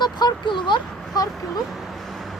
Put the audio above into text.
Park yolu var. Park yolu.